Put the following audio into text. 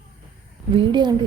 Video കണ്ട്.